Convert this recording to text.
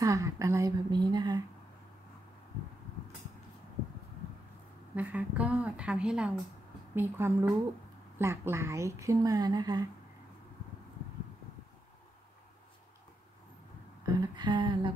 ศาสตร์อะไรแบบนี้นะคะ ก็ทำให้เรามีความรู้หลากหลายขึ้นมานะคะ เอาละค่ะเรา